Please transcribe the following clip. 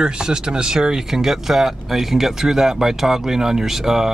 System is here. You can get that. You can get through that by toggling on your